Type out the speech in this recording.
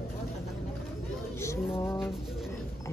Small.